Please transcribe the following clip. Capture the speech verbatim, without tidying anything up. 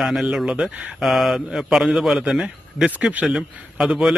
ചാനലിലുള്ളത്. പറഞ്ഞതുപോലെ തന്നെ ഡിസ്ക്രിപ്ഷനിലും അതുപോലെ.